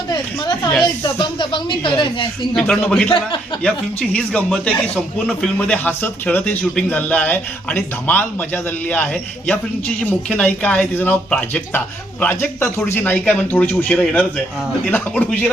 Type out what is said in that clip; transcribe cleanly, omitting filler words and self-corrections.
मला चालेल, दबंग दबंग मी करेन या सिंगम. मित्रांनो, बघितलं ना, या फिल्मची हीच गंमत आहे की संपूर्ण फिल्ममध्ये हसत खेळत हे शूटिंग झालेलं आहे आणि धमाल मजा झालेली आहे. या फिल्मची जी मुख्य नायिका आहे तिचं नाव प्राजक्ता. प्राजक्ता थोडीशी नायिका आहे, म्हणजे थोडीशी उशिरा येणारच आहे, तर तिला आपण उशिरा.